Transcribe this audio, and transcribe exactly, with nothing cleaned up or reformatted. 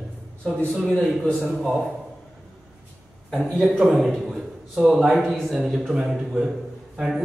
So this will be the equation of an electromagnetic wave. So light is an electromagnetic wave, and